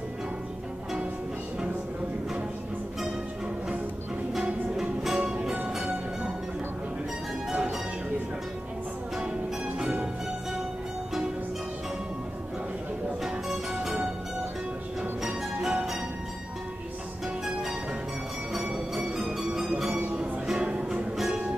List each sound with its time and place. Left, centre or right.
4.4 s music: centre
9.8 s music: centre
13.2 s music: centre
15.2 s music: centre
18.9 s music: centre
19.9 s music: right
20.2 s music: centre